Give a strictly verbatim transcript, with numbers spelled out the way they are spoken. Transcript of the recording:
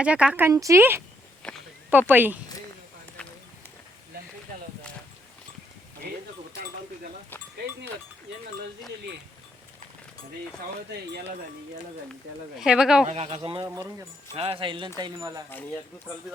माझ्या काकांची पपई. काहीच नाही होत, यांना लस दिलेली आहे. अरे सावळत आहे, याला झाली, याला झाली, त्याला झाली. हे बघा हो. काकाचा मरून गेला. हा, सांगितलं ना ताईने मला. आणि एक दुसऱ्याला बी.